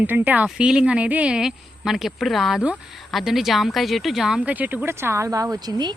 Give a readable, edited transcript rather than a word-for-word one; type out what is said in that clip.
ఏంటంటే ఆ ఫీలింగ్ అనేది మనకి ఎప్పుడు రాదు. అదండి జామకాయ చెట్టు. జామకాయ చెట్టు కూడా చాలా బాగా వచ్చింది.